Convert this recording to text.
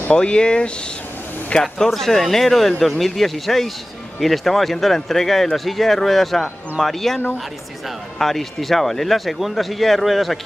Hoy es 14 de enero del 2016 y le estamos haciendo la entrega de la silla de ruedas a Mariano Aristizábal. Aristizábal. Es la segunda silla de ruedas aquí.